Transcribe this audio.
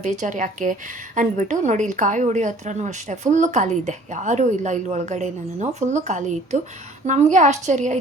ಬೇಜಾರು ಯಾಕೆ ಅಂದ್ಬಿಟ್ಟು. ನೋಡಿ, ಇಲ್ಲಿ ಕಾಯಿ ಹೊಡಿಯೋ ಹತ್ರನೂ ಅಷ್ಟೇ ಫುಲ್ಲು ಖಾಲಿ ಇದೆ, ಯಾರೂ ಇಲ್ಲ ಇಲ್ಲಿ ಒಳಗಡೆ. ಫುಲ್ಲು ಖಾಲಿ ಇತ್ತು. ನಮಗೆ ಆಶ್ಚರ್ಯ.